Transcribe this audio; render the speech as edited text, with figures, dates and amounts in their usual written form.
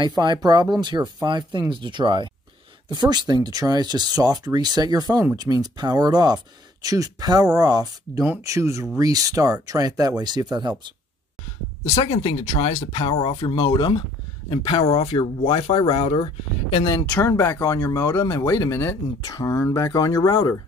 Wi-Fi problems, here are 5 things to try. The first thing to try is to soft reset your phone, which means power it off. Choose power off, don't choose restart. Try it that way, see if that helps. The second thing to try is to power off your modem and power off your Wi-Fi router, and then turn back on your modem and wait a minute and turn back on your router.